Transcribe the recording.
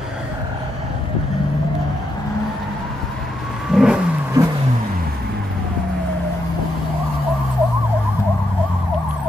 (no speech)